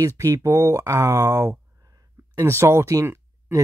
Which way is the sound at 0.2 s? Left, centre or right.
Right.